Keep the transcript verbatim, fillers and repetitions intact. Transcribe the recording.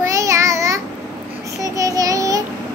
我。